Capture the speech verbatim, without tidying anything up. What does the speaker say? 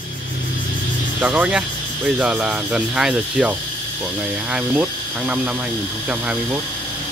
Chào các bác nhé. Bây giờ là gần hai giờ chiều của ngày hai mươi mốt tháng năm năm hai nghìn không trăm hai mươi mốt.